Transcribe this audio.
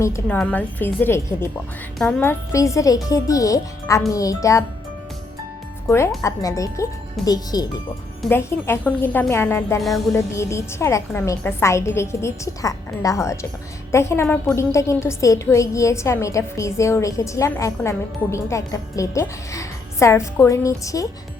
এটা নর্মাল ফ্রিজে রেখে দিব। নর্মাল ফ্রিজে রেখে দিয়ে আমি এইটা করে আপনাদেরকে দেখিয়ে দিব। দেখেন এখন কিন্তু আমি আনারদানাগুলো দিয়ে দিচ্ছি, আর এখন আমি একটা সাইডে রেখে দিচ্ছি ঠান্ডা হওয়ার জন্য। দেখেন আমার পুডিংটা কিন্তু সেট হয়ে গিয়েছে। আমি এটা ফ্রিজেও রেখেছিলাম। এখন আমি পুডিংটা একটা প্লেটে সার্ভ করে নিচ্ছি।